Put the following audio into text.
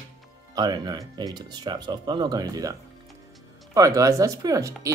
I don't know, maybe took the straps off, but I'm not going to do that. Alright guys, that's pretty much it.